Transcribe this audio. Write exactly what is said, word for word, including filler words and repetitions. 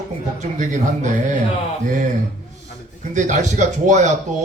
조금 걱정되긴 한데, 예. 근데 날씨가 좋아야 또.